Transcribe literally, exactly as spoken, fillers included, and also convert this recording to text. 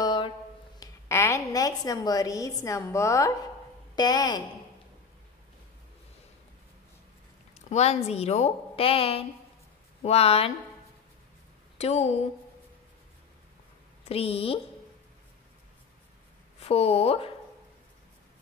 And next number is number ten. One zero ten. One, two, three, four.